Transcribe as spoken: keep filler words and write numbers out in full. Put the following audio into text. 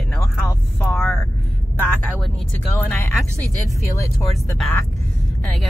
Know how far back I would need to go, and I actually did feel it towards the back, and I guess.